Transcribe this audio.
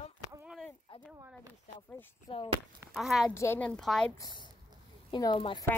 I didn't want to be selfish, so I had Jaden Pipes, you know, my friend.